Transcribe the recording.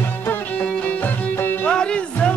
Warize.